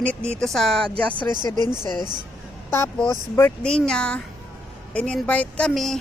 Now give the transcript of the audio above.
Unit dito sa Just Residences. Tapos, birthday niya, in-invite kami.